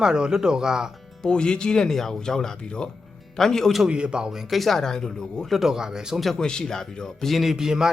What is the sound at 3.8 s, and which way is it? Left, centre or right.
Speech, right.